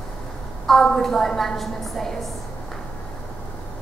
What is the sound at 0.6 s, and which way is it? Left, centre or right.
A woman's voice, centre.